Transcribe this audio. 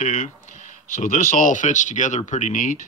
So this all fits together pretty neat.